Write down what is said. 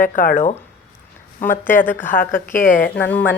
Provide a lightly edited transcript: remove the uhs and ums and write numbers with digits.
ಕಾಳು ಮತ್ತು ಅದಕ್ಕೆ ಹಾಕೋಕ್ಕೆ ನನ್ನ ಮನೆ.